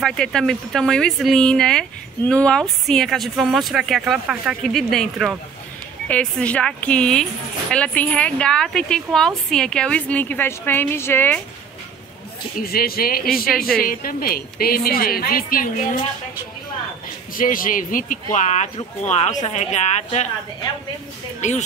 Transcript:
Vai ter também pro tamanho slim, né? No alcinha, que a gente vai mostrar aqui, aquela parte aqui de dentro, ó. Esses daqui, ela tem regata e tem com alcinha, que é o slim que veste PMG. E GG e GG também. PMG 21, GG 24 com alça, regata. E o